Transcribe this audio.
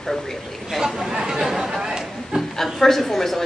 Appropriately, okay? First and foremost, I want